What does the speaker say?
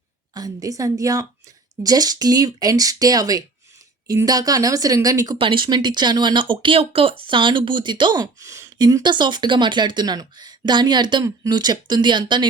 అంది Sandhya. Just leave and stay away. ఇందాక అనవసరంగా నీకు పనిష్మెంట్ ఇచ్చాను అన్న ఒకే ఒక్క సానుభూతితో ఇంత సాఫ్ట్గా మాట్లాడుతున్నాను. దాని అర్థం నువ్వు చెప్తుంది అంతా నేను.